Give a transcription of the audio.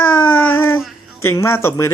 ก เก่งมากตบมือ